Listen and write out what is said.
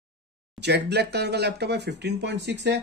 Jet black colour का laptop है, 15.6 है।